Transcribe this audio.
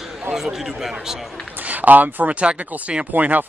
I only hope to do better. So, From a technical standpoint, how